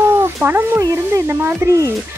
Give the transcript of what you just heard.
பணமும் இருந்து இந்த மாதிரி.